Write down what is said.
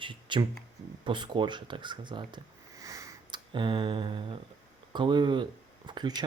Чим поскорше, так сказати. Коли включаєте.